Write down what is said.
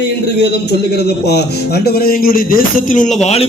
என்று வேதம் சொல்லுகிறதப்பா. ஆண்டவரே, எங்களுடைய தேசத்தில் உள்ள வாலிப